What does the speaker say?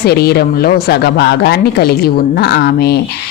శరీరంలో సగభాగాన్ని కలిగి ఉన్న ఆమె.